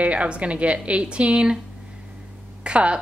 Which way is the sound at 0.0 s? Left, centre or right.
Right.